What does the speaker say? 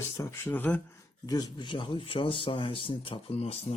Tapşırığı düzbucaqlı üçbucağın sahəsinin tapılmasına.